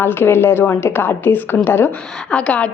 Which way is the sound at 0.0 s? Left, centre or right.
Left.